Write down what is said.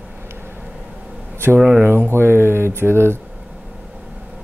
就让人会觉得。